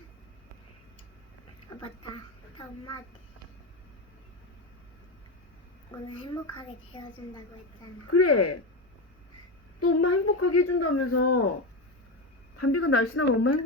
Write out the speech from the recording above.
아, 맞다. 나 엄마한테 오늘 행복하게 되어준다고 했잖아. 그래. 너 엄마 행복하게 해준다면서. 담비가 날씬하면 엄마 행복.